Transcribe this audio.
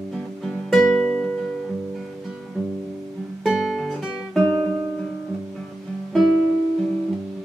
(no speech)